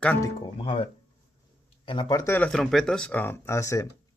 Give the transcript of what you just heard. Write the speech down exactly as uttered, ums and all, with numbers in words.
Cántico, vamos a ver. En la parte de las trompetas uh, hace.